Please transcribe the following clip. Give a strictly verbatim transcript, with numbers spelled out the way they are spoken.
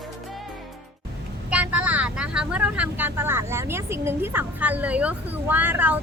การตลาดนะคะ เมื่อเราทำการตลาดแล้วเนี่ยสิ่งหนึ่งที่สำคัญเลยก็คือว่าเรา